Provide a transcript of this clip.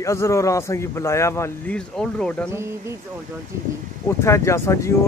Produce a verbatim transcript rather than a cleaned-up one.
अजहर होरां असेंगी बुलाया वा Leeds old road है ना? जी, Leeds old road, जी जी। उत्थै जासां जी।